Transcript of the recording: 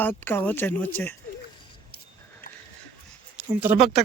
હાથકા વચ્ચે ને વચ્ચે. આમ તો રબકતા.